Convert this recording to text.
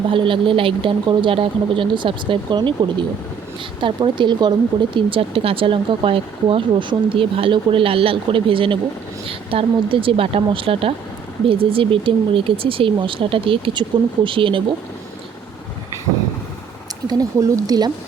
ভালো লাগলে like done করো, যারা এখনও পর্যন্ত সাবস্ক্রাইব করোনি করে দিও। তারপরে তেল গরম করে 3-4টে কাঁচা লঙ্কা, কয়েক কোয়া রসুন দিয়ে ভালো করে লাল লাল করে ভেজে নেব। তার মধ্যে যে বাটা মশলাটা ভেজে যে বেটে রেখেছি সেই মশলাটা দিয়ে কিছুক্ষণ কষিয়ে নেব। এখানে হলুদ দিলাম।